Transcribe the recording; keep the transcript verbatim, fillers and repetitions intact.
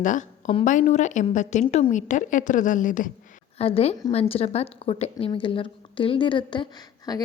ಒಂಬೈನೂರ ಎಂಬತ್ತೆಂಟು ಮೀಟರ್ ಎತ್ತರದಲ್ಲಿದೆ. ಅದೇ ಮಂಜರಾಬಾದ್ ಕೋಟೆ, ನಿಮಗೆಲ್ಲರಿಗೂ ತಿಳಿದಿರುತ್ತೆ. ಹಾಗೆ.